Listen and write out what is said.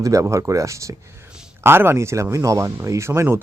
ব্যবহার করে আসছি। আর বানিয়েছিলাম আমি নবান্ন। এই সময় নতুন।